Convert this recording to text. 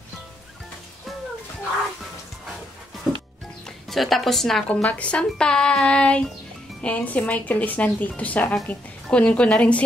So, tapos na ako magsampay. And si Michael is nandito sa akin. Kunin ko na rin si